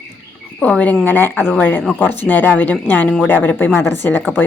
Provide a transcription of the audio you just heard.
അപ്പോൾ അവരിങ്ങനെ അതുവഴി കുറച്ച് നേരം അവരും ഞാനും കൂടി അവരെ പോയി മദ്രസയിലൊക്കെ പോയി.